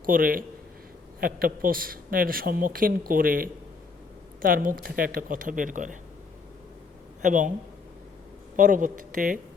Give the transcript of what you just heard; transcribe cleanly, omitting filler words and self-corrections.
করে, একটা প্রশ্নের সম্মুখীন করে তার মুখ থেকে একটা কথা বের করে এবং পরবর্তীতে।